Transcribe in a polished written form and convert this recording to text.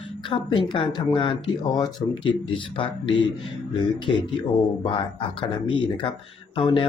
ครับเป็นการทำงานที่ออสสมจิตดิษภักดี หรือ KTO by Academy นะครับ เอาแนว